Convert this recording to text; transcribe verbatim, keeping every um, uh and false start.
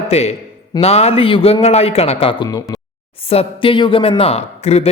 നാല് യുഗങ്ങളായി കണക്കാക്കുന്നു. സത്യയുഗമെന്ന കൃത.